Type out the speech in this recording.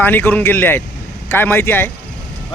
पाहणी करून गेलेले आहेत. काय माहिती आहे?